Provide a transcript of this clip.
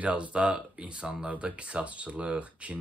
Biraz da insanlarda qisasçılıq, kin.